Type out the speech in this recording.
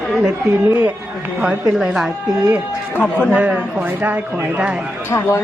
ในปีนี้ขอให้เป็นหลาย ๆ ปี ขอบคุณนะ ขอให้ได้ขอให้ได้ ค่ะ